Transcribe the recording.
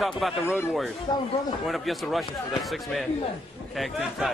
Talk about the Road Warriors going up against the Russians for that six-man tag team title.